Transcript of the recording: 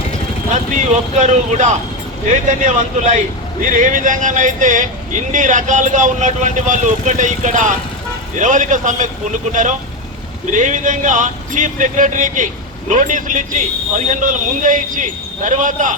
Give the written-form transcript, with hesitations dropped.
ప్రతి ఒక్కరూ కూడా చైతన్యవంతులై మీరు ఏ విధంగానైతే ఇన్ని రకాలుగా ఉన్నటువంటి వాళ్ళు ఒక్కటే ఇక్కడ నిరవధిక సమ్మెకు పూనుకున్నారో, మీరు ఏ విధంగా చీఫ్ సెక్రటరీకి నోటీసులు ఇచ్చి 15 రోజుల ముందే ఇచ్చి తర్వాత.